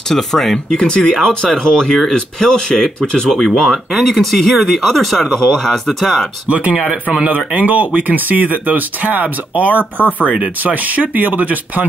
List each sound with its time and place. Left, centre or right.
0.1 s speech: centre
3.3 s speech: centre
7.2 s speech: right
9.9 s speech: left
10.6 s speech: right